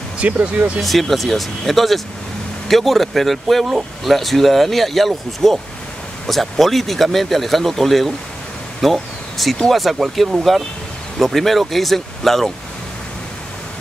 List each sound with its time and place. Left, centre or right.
0.2 s speech: right
0.7 s speech: centre